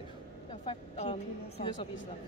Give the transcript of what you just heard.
The five pillars of Islam.